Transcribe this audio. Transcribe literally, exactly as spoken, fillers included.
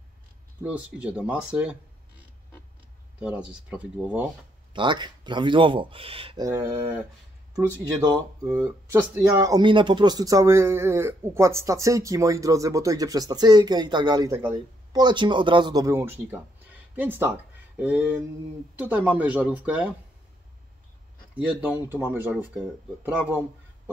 Plus idzie do masy. Teraz jest prawidłowo. Tak, prawidłowo. Plus idzie do... Przez, ja ominę po prostu cały układ stacyjki, moi drodzy, bo to idzie przez stacyjkę i tak dalej, i tak dalej. Polecimy od razu do wyłącznika. Więc tak, tutaj mamy żarówkę. Jedną, tu mamy żarówkę prawą.